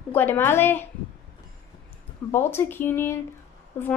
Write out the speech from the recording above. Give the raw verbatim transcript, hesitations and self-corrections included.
Guatemala, Baltic Union.